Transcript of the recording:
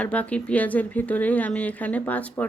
আর বাকি পেঁয়াজের ভিতরেই আমি এখানে 5।